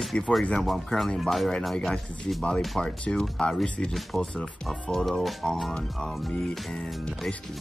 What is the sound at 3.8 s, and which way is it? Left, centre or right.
Speech, centre.